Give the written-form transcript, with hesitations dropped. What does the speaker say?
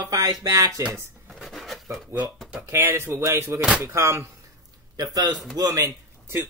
Televised matches. But Candice LeRae is looking to become the first woman to